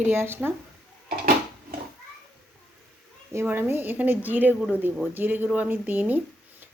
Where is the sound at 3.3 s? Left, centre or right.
Right.